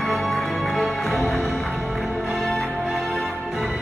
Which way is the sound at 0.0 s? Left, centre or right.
Centre.